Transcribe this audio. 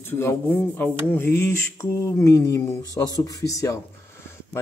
Algum risco mínimo, só superficial.